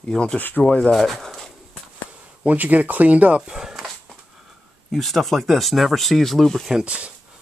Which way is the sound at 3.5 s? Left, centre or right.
Centre.